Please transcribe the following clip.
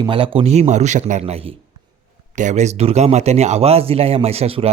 मला कोणीही मारू शकणार नाही. त्यावेळेस दुर्गा मातेने आवाज दिला या महिषासुराला.